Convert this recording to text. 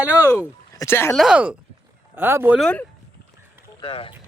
Hello. আচ্ছা, hello. হ্যাঁ, বলুন।